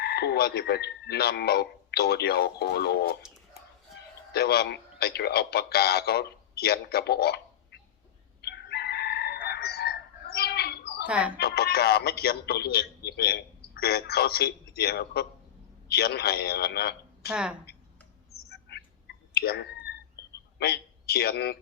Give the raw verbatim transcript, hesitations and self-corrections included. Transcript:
ผู้ว่าสิไปนำเอาตัวเดียวโคโล แต่ว่าไอ้เอาปากกาเขาเขียนก็บ่ออก ค่ะ เอาปากกาไม่เขียนตัวเลขนี่ไปคือเขาซื้อเดี๋ยวเขาเขียนให้แล้วนะ ค่ะ เขียน ไม่เขียน